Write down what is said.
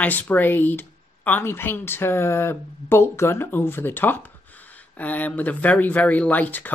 I sprayed Army Painter Boltgun over the top with a very, very light coat.